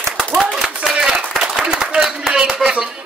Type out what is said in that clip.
Parce que Sénégal plus de 13 millions de personnes.